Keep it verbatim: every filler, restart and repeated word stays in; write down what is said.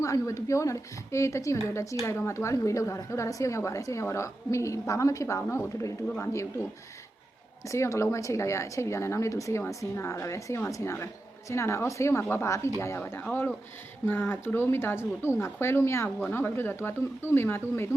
အဲ့လိုမျိုးပဲ သူပြောနေတယ်။အေးတက်ကြည့်မယ်ဆိုတက်ကြည့်လိုက်တော့မှ သူကအဲ့လိုမျိုးလှုပ်ထားတယ်လှုပ်ထားတယ်ဆေးရုံရောက်ပါတယ်ဆေးရုံရောက်တော့မိဘာမှမဖြစ်ပါဘူးနော်ဟိုတူတူတူတော့ဘာမဖြစ်ဘူး။သူဆေးရုံတစ်လုံးပဲချိတ်လိုက်ရချိတ်ပြီးတာနဲ့နောက်နေ့ သူဆေးရုံကဆင်းလာတာပဲဆေးရုံကဆင်းလာပဲဆင်းလာတာအော်ဆေးရုံမှာကွာဘာအတိတရားရပါကြအော်လို့ငါသူတို့မိသားစုကိုသူ့ငါခွဲလို့မရဘူးပေါ့နော်။ဘာဖြစ်လို့လဲဆိုတော့ သူကသူ့သူ့မိမသူ့မေသူ